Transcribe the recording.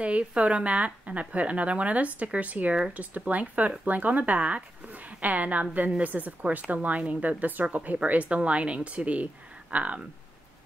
A photo mat, and I put another one of those stickers here, just a blank photo, blank on the back. And then this is, of course, the lining. The circle paper is the lining to the